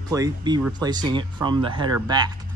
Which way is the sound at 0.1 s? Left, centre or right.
Centre.